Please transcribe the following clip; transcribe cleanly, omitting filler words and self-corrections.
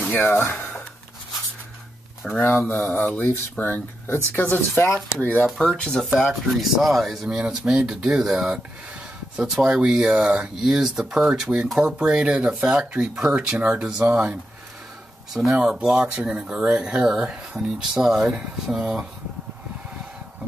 Yeah, around the leaf spring. It's because it's factory. That perch is a factory size. I mean, it's made to do that. So that's why we used the perch. We incorporated a factory perch in our design. So now our blocks are going to go right here on each side. So let